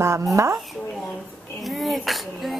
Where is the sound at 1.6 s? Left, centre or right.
Centre.